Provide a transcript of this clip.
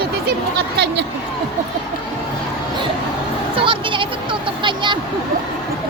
Ti simukat kaniak. Sukat kaniak, itututok kaniak.